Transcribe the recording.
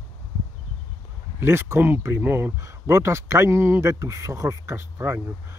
Les con primor, gotas caen de tus ojos castaños.